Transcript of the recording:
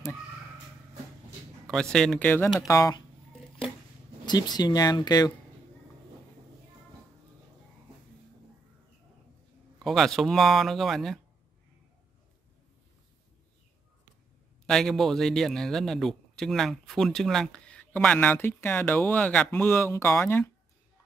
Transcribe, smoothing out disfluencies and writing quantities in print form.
Này. Còi sên kêu rất là to. Chip siêu nhan kêu. Có cả số mo nữa các bạn nhé. Đây cái bộ dây điện này rất là đủ chức năng, full chức năng. Các bạn nào thích đấu gạt mưa cũng có nhé.